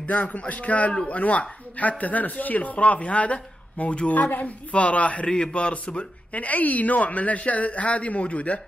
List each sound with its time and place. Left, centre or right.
0.0 s speech: left